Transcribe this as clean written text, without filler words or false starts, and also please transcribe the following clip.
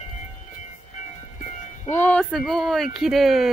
おー、すごい綺麗。